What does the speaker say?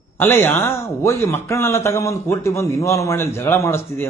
ಅಲ್ಲಯ್ಯ, ಹೋಗಿ ಮಕ್ಕಳನ್ನೆಲ್ಲ ತಗೊಂಬಂದು ಕೋರ್ಟಿಗೆ ಬಂದು ಇನ್ವಾಲ್ವ್ ಮಾಡಿ ಅಲ್ಲಿ ಜಗಳ ಮಾಡಿಸ್ತಿದ್ಯಾ.